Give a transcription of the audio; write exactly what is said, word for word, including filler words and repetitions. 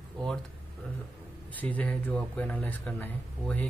और चीज़ें हैं जो आपको एनालाइज करना है, वो है।